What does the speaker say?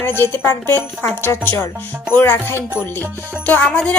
যেতে পারবেন ফাতরার চর ও রাখাইন পল্লী। তো আমাদের